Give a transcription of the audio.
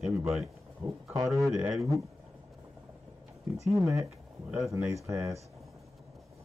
Everybody. Oh, Carter, the alley-oop. T-Mac. Well, that's a nice pass.